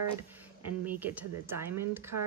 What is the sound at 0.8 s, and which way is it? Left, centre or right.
Speech, centre.